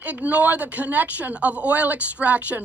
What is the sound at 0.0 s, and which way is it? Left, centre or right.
A woman's voice, right.